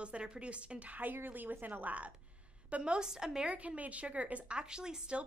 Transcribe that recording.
That are produced entirely within a lab. But most American-made sugar is actually still